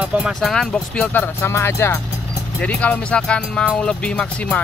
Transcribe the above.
Pemasangan box filter sama aja. Jadi kalau misalkan mau lebih maksimal.